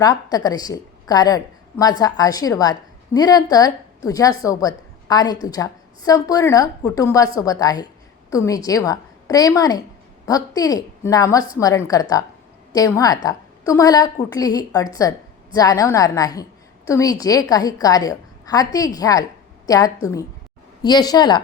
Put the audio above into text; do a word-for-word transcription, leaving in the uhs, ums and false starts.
प्राप्त करशील, कारण माझा आशीर्वाद निरंतर तुझ्यासोबत आणि तुझ्या संपूर्ण कुटुंबासोबत आहे. तुम्ही जेव्हा प्रेमाने, भक्तीने नामस्मरण करता तेव्हा आता तुम्हाला कुठलीही अडचण जाणवणार नाही. तुम्ही जे काही कार्य हाती घ्याल त्यात तुम्ही यशाला.